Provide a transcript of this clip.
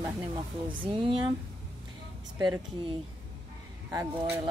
Mais nenhuma florzinha. Espero que agora ela